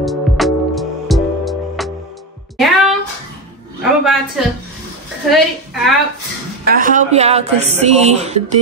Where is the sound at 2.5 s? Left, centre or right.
Centre.